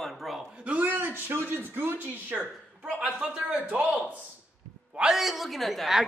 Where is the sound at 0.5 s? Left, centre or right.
Right.